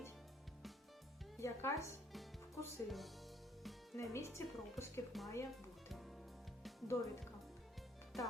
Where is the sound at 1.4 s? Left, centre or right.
Left.